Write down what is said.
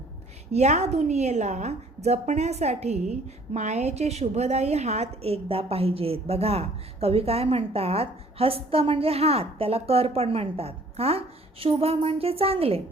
या दुनियेला जपण्यासाठी मायेचे शुभदायी हात एकदा पाहिजेत. बघा, कवी काय म्हणतात? हस्त म्हणजे हात, त्याला कर पण म्हणतात. हां, शुभ म्हणजे चांगले.